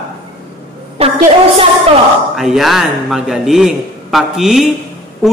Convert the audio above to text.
Pakiusap po. Ayan, magaling. Pakiusap.